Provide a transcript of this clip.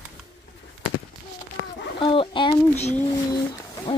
OMG.